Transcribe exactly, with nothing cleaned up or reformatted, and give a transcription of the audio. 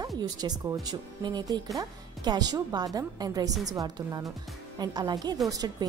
Use చేసుకోవచ్చు. నేనైతే ఇక్కడ క్యాషు, బాదం అండ్ రైసిన్స్ వాడుతున్నాను. అండ్ అలాగే రోస్టెడ్.